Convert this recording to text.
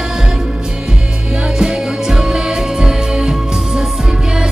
Dlaczego ciągle chcę zasypiać?